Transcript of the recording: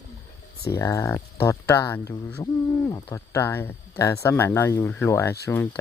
Txiav tog raj ncu zoo no tog raj, cas xab maim no yus hluas tsis.